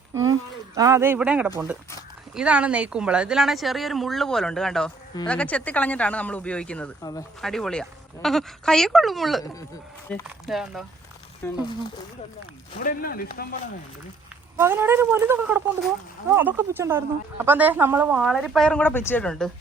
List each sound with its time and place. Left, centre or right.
0.1 s a sound: centre
0.8 s speech: centre
12.8 s speech: left
14.5 s speech: centre